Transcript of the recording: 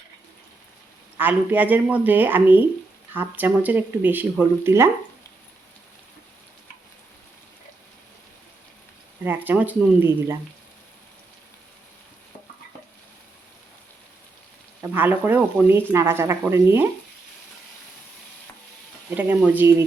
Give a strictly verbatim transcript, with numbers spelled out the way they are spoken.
আলু পেঁয়াজের মধ্যে আমি হাফ চামচের একটু বেশি হলুদ দিলাম আর এক চামচ নুন দিয়ে দিলাম। ভালো করে ওপর নিচ নাড়াচাড়া করে নিয়ে এটাকে মজিয়ে নিচ্ছি।